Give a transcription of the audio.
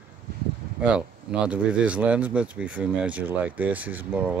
Well, not with this lens, but with images like this is more or